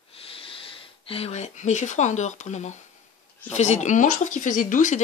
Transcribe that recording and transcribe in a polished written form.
Eh ouais, mais il fait froid hein, dehors pour le moment. Moi je trouve qu'il faisait doux ces